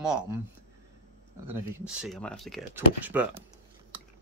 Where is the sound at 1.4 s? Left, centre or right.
Centre.